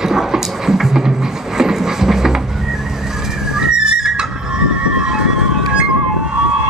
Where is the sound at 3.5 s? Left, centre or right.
Centre.